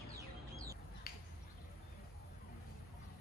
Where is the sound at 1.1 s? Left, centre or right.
Left.